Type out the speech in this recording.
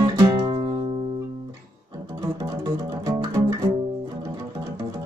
(no speech)